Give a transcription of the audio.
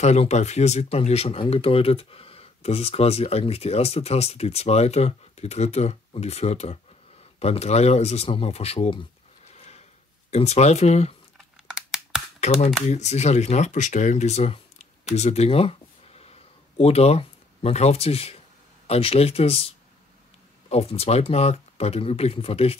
Teilung bei 4 sieht man hier schon angedeutet. Das ist quasi eigentlich die erste Taste, die zweite, die dritte und die vierte. Beim Dreier ist es nochmal verschoben. Im Zweifel kann man die sicherlich nachbestellen, diese Dinger. Oder man kauft sich ein schlechtes auf dem Zweitmarkt bei den üblichen Verdächtigen.